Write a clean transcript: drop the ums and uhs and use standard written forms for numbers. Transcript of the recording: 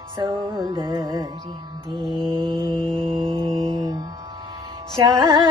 സൗന്ദര്യമേ.